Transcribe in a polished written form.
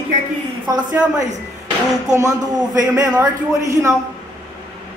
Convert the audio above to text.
Quer que fala assim, ah, mas o comando veio menor que o original.